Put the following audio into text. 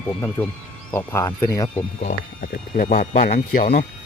ผมท่านผู้ชมก็ผ่านไปนี่ครับผมก็อาจจะเรียกว่าบ้านหลังเขียวเนาะ